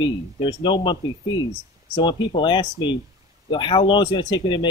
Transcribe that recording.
There's no monthly fees. So when people ask me, how long is it going to take me to make